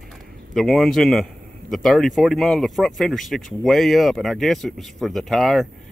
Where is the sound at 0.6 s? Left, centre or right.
Centre.